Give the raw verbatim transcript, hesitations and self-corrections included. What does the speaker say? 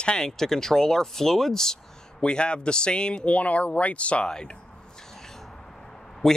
Tank to control our fluids. We have the same on our right side. We